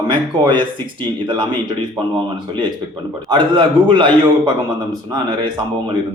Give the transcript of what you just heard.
macOS 16 இதெல்லாமே introduce பண்ணுவாங்கன்னு சொல்லி எக்ஸ்பெக்ட் பண்ணப்படுது. அடுத்ததாக கூகுள் IO பக்கம் வந்தோம்னு சொன்னா நிறைய சம்பவங்கள்.